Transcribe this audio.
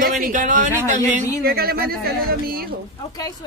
Dominicano va a venir también. Quiero que le mande un saludo a mi hijo. Ok.